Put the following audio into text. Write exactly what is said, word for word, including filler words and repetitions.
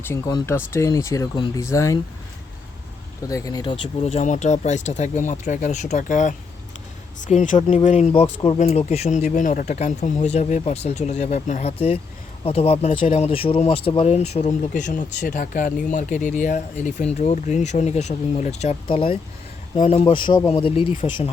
Matching কন্ট্রাস্টে নিচে এরকম design. তো দেখেন, এটা হচ্ছে পুরো জামাটা। প্রাইসটা থাকবে মাত্র এগারোশো টাকা। স্ক্রিনশট নেবেন, ইনবক্স করবেন, লোকেশন দিবেন, অর্ডারটা কনফার্ম হয়ে যাবে, পার্সেল চলে যাবে আপনার হাতে। অথবা আপনারা চাইলে আমাদের শোরুম আসতে পারেন। শোরুম লোকেশন হচ্ছে Dhaka new market area, elephant road, green Swarnika shopping মলের চারতলায়, নয় নম্বর শপ, আমাদের লিরি ফ্যাশন।